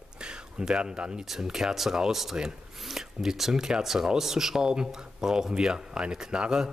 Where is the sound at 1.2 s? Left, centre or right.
Centre.